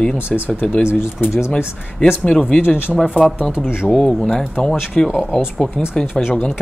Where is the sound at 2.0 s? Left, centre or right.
Left.